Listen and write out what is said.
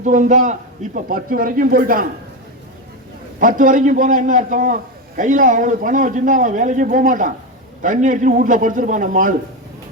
வந்தான், இப்ப 10 வரைக்கும் போயிட்டான். 10 வரைக்கும் போனா என்ன அர்த்தம்? கையில அவ்வளவு பணம் வச்சிருந்தா அவன் வேலைக்கே போக மாட்டான். தண்ணி அடிச்சுட்டு வீட்டுல படுத்திருப்பான் நம்ம ஆளு.